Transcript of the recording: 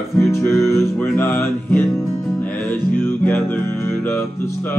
Our futures were not hidden as you gathered up the stars.